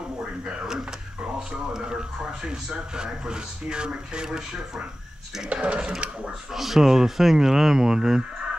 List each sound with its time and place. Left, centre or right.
0.5 s speech: centre
6.5 s speech: centre